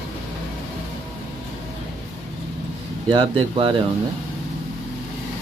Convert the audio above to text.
ये आप देख पा रहे होंगे।